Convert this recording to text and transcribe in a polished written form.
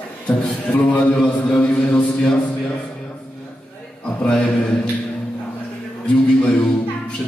Tak v prvom rade vás zdravíme, hostia, a prajeme k jubileu.